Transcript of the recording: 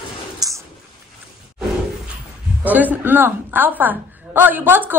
No, Alpha. Oh, you bought.